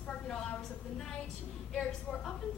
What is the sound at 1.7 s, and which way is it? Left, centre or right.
Speech, centre.